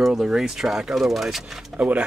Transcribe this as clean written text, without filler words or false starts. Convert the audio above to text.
The racetrack. Otherwise, I would have.